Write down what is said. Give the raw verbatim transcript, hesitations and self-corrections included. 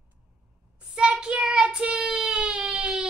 Security!